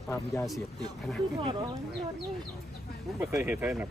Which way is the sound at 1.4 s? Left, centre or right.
Centre.